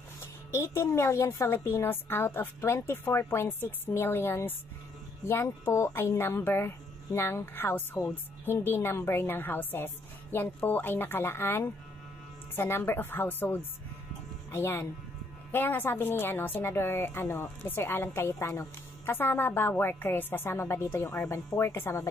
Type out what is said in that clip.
18 million Filipinos out of 24.6 millions, yan po ay number ng households, hindi number ng houses. Yan po ay nakalaan sa number of households. Ayan. Kaya nga sabi ni Senador Mr. Alan Cayetano, kasama ba workers, kasama ba dito yung urban poor, kasama ba